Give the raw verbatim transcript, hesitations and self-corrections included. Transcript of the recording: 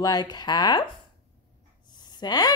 Like half? Sandwich.